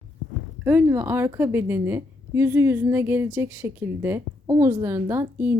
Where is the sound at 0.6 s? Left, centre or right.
Centre.